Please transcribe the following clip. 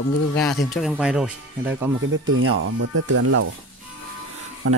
Cái bếp ga thì hôm trước em quay rồi. Ở đây có một cái bếp từ nhỏ, một bếp từ ăn lẩu. Con này.